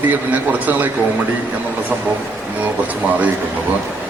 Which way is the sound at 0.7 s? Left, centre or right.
Right.